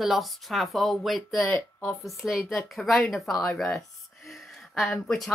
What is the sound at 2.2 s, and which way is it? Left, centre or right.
Speech, centre.